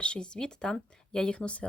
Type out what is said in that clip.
Звіт, там я їх носила.